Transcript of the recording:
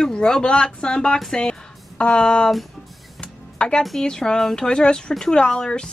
Roblox unboxing. I got these from Toys R Us for $2.